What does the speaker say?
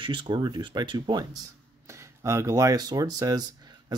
Score reduced by 2 points. Goliath Sword says, as